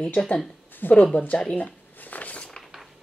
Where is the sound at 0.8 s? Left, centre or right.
Left.